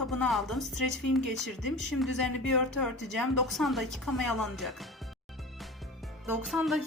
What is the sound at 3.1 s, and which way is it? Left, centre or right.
Speech, centre.